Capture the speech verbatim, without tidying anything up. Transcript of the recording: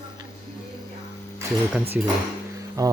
Цілий консиліум.